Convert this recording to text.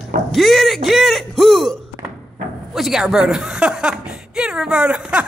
Get it, get it. Huh. What you got, Roberta? Get it, Roberta.